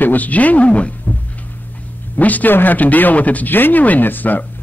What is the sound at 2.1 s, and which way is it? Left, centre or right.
Speech, left.